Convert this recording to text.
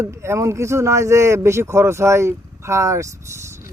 এমন কিছু নয় যে বেশি খরচ হয়। ফার্স্ট।